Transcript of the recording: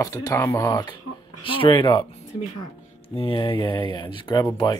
Off the tomahawk. Straight up. It's going to be hot. Yeah. Just grab a bite.